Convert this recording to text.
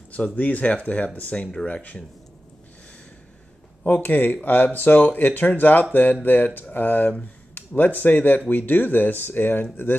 So these have to have the same direction. Okay, so it turns out then that let's say that we do this, and